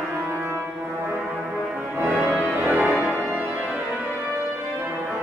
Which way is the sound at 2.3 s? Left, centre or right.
Right.